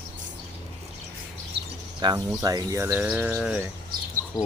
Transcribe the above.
กลางหูใส่อย่างเดียวเลยโอ้โห